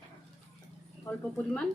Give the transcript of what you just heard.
অল্প পরিমাণ।